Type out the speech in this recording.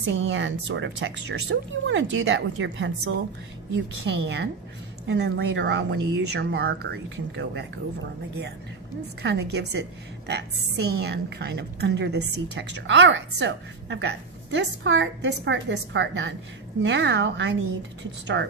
Sand sort of texture. So if you want to do that with your pencil, you can. And then later on when you use your marker, you can go back over them again. This kind of gives it that sand kind of under the sea texture. All right, so I've got this part, this part, this part done. Now I need to start.